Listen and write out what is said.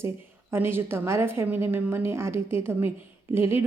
અને જો તમારા ફેમિલી મેમ્બરને આ રીતે તમે લીલી